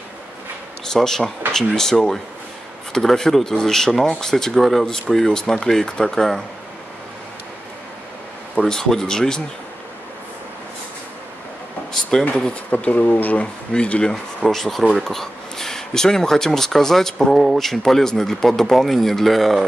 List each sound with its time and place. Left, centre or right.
0.8 s speech: centre
8.5 s speech: centre
11.9 s speech: centre
12.7 s speech: left
14.4 s speech: centre